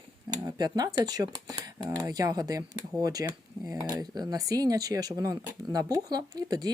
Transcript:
15, щоб ягоди годжі, насіння чи щоб воно набухло, і тоді.